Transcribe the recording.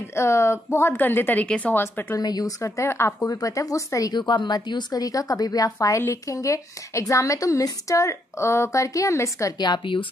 बहुत गंदे तरीके से हॉस्पिटल में यूज़ करते हैं, आपको भी पता है, उस तरीके को आप मत यूज़ करिएगा। कभी भी आप फाइल लिखेंगे एग्जाम में तो मिस्टर करके या मिस करके आप यूज़।